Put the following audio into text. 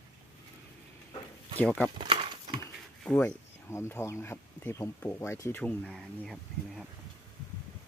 เกี่ยวกับ กล้วยหอมทองนะครับ ที่ผมปลูกไว้ที่ทุ่งนานี่ครับเห็นไหมครับ